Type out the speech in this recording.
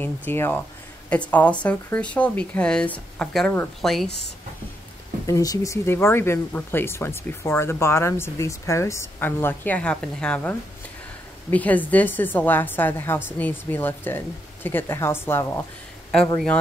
Deal. It's also crucial because I've got to replace, and as you can see, they've already been replaced once before, the bottoms of these posts. I'm lucky I happen to have them because this is the last side of the house that needs to be lifted to get the house level. Over yonder.